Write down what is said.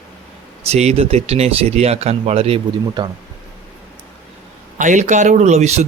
ചെയ്ത തെറ്റിനെ ശരിയാക്കാൻ വളരെ ബുദ്ധിമുട്ടാണ്. അയൽക്കാരോടുള്ള വിശുദ്ധ.